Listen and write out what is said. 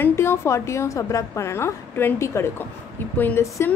20யும் 40யும் subtract பண்ணனா 20 கிடைக்கும். இப்போ இந்த சிம்.